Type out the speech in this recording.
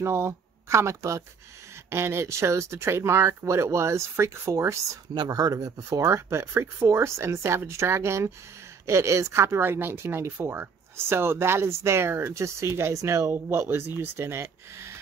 Comic book, and it shows the trademark, what it was, Freak Force. Never heard of it before, but Freak Force and the Savage Dragon. It is copyrighted 1994. So that is there just so you guys know what was used in it.